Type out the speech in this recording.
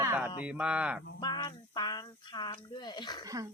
อากาศดีมาก บ้านปางคามด้วย